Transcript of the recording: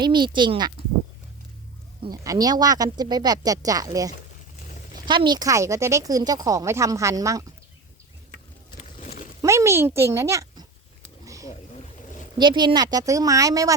ไม่มีจริงอ่ะ อันเนี้ยว่ากันจะไปแบบจัดๆเลย ถ้ามีไข่ก็จะได้คืนเจ้าของไว้ทำพันธุ์มั่ง ไม่มีจริงๆนะเนี่ย ยายพินน่ะจะซื้อไม้ไม่ว่า